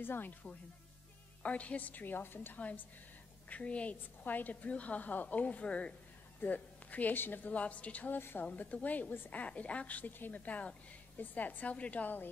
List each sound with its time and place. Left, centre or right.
0.0 s a woman's voice: left